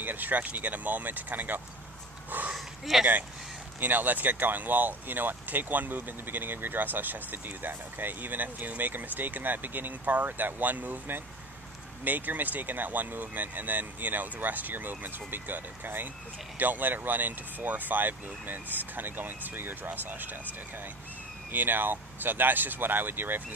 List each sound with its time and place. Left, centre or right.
0.0 s speech: right
2.5 s speech: centre
3.8 s speech: right
21.5 s speech: right